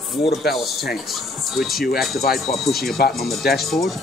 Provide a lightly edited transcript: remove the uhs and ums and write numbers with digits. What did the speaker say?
Water ballast tanks, which you activate by pushing a button on the dashboard.